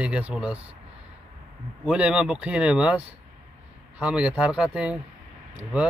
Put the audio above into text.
Egasi bo'lasiz. O'ylayman, bu qiyin emas. Hammaga tarqating va.